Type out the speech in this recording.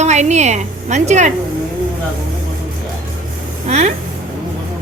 అన్నీ మంచిగా. ఆ?